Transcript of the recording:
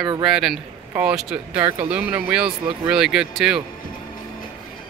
Red and polished dark aluminum wheels look really good too.